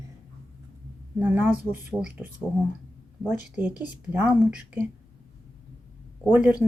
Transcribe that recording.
На назву сорту свого. Бачите, якісь плямочки, колір.